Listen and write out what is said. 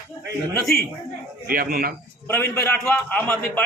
નથી. જી, આપનું નામ? પ્રવીણભાઈ રાઠવા, આમ આદમી પાર્ટી.